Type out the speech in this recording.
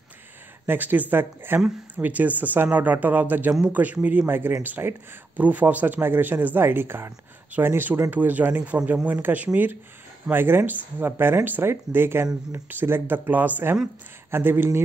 Next is the M, which is the son or daughter of the Jammu Kashmiri migrants, right? Proof of such migration is the ID card. So any student who is joining from Jammu and Kashmir migrants, the parents, right, they can select the clause M and they will need